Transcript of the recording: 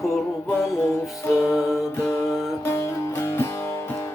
Kurban olsa da.